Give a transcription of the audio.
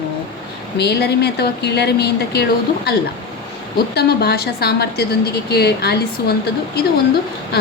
ಮೇಲರಿಮೆ ಅಥವಾ ಕೀಳರಿಮೆಯಿಂದ ಕೇಳುವುದು ಅಲ್ಲ. ಉತ್ತಮ ಭಾಷಾ ಸಾಮರ್ಥ್ಯದೊಂದಿಗೆ ಆಲಿಸುವಂಥದ್ದು ಇದು ಒಂದು.